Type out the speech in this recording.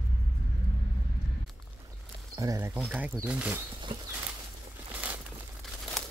Ở đây là con cái của chú anh chị.